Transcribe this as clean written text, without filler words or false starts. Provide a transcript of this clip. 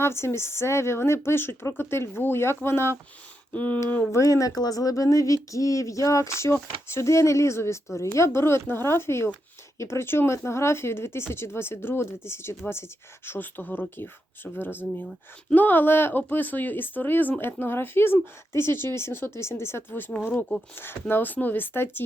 Місцеві, вони пишуть про Котельву, як вона виникла з глибини віків, як що. Сюди я не лізу в історію. Я беру етнографію, і причому етнографію 2022-2026 років, щоб ви розуміли. Ну, але описую історизм, етнографізм 1888 року на основі статті.